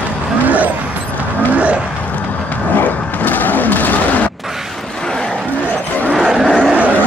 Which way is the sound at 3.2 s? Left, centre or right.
Left.